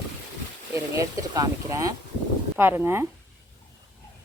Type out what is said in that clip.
இருங்க, எடுத்துகிட்டு காமிக்கிறேன் பாருங்கள்.